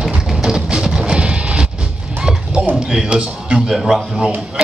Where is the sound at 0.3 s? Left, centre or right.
Centre.